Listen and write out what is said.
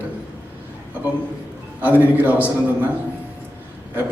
അപ്പം അതിനെനിക്കൊരു അവസരം തന്ന.